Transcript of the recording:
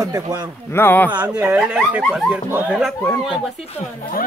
Juan. No. Juan, él, cualquier cosa la cuenta.